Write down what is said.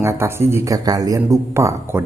Mengatasi jika kalian lupa kode.